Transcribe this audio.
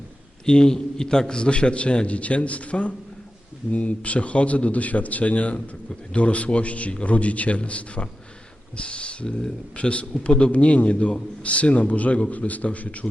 I tak z doświadczenia dzieciństwa przechodzę do doświadczenia dorosłości, rodzicielstwa. Przez upodobnienie do Syna Bożego, który stał się człowiekiem.